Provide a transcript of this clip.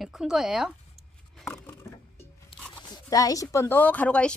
큰 거예요. 자, 20번도 가로가